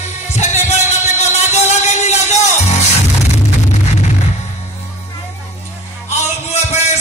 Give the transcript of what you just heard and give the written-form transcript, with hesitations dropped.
ସେତେବେଳେ ତତେ କଣ ଲାଜ ଲାଗେନି? ଲାଜ? ଆଉ ମୁଁ ଏବେ।